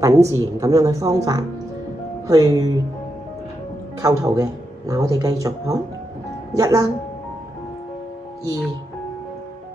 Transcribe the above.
品字形咁樣嘅方法去構圖嘅。嗱，我哋繼續，嗬，一啦，二。